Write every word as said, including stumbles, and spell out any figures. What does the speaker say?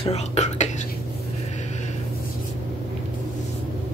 They're all crooked.